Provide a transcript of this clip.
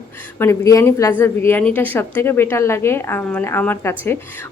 মানে বিরিয়ানি প্লাজার বিরিয়ানিটা সব থেকে বেটার লাগে মানে আমার কাছে।